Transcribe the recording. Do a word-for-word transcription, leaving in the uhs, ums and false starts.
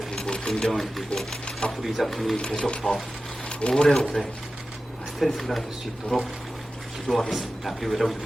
드리고 존경을 드리고 앞으로 이 작품이 계속 더 오래오래 스테디셀러가 될 수 있도록 기도하겠습니다. 그리고 여러분들.